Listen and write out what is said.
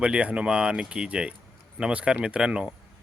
बली हनुमान की जय. नमस्कार मित्रांनो.